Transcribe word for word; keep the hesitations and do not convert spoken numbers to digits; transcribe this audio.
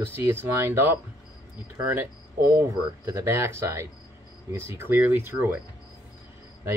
You'll see it's lined up. You turn it over to the back side. You can see clearly through it. Now